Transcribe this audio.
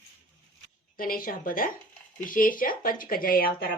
ಗಣೇಶ ಹಬ್ಬದ ವಿಶೇಷ ಪಂಚಕಜ್ಜಾಯ ಯಾವ ಥರ.